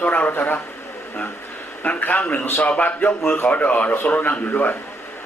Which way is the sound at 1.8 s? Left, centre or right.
Left.